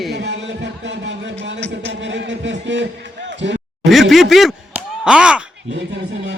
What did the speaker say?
फिर फिर फिर हा.